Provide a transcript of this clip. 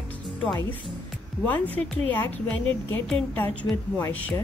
Twice. Once it reacts when it gets in touch with moisture.